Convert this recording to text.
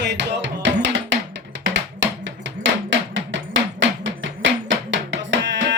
તો.